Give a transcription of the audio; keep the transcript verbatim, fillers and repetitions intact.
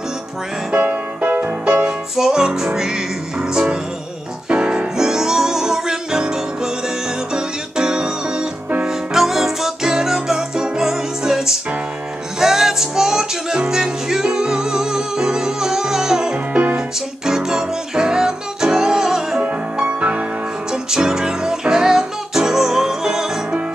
Prayer for Christmas. Ooh, remember whatever you do, don't forget about the ones that's less fortunate than you. Some people won't have no joy. Some children won't have no toy.